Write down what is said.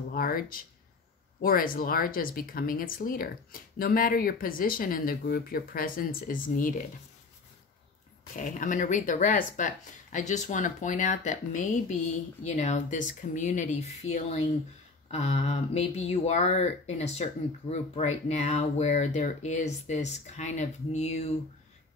Large or as large as becoming its leader. No matter your position in the group, your presence is needed. Okay, I'm going to read the rest, but I just want to point out that maybe, you know, this community feeling, maybe you are in a certain group right now where there is this kind of new